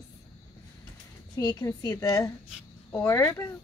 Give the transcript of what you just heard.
So you can see the orb.